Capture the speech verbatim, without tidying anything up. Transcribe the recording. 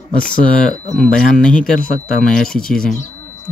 बस बयान नहीं कर सकता मैं ऐसी चीज़ें।